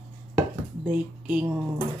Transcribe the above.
Baking.